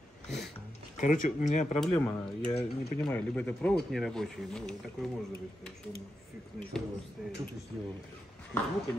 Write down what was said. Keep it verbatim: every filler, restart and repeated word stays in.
Короче, у меня проблема, я не понимаю, либо это провод нерабочий, ну, такое может быть, потому что он фиг знает в каком состоянии. Что ты сделал? Звука.